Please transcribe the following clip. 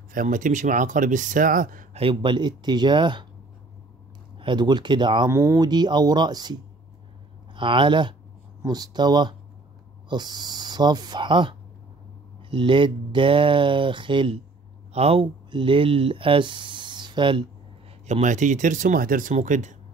فلما تمشي مع عقارب الساعة هيبقى الاتجاه هتقول كده عمودي أو رأسي على مستوى الصفحة للداخل أو للأسفل. لما هتيجي ترسمه هترسمه كده.